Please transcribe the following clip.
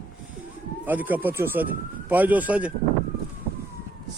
Hadi kapatıyoruz hadi. Paydos hadi.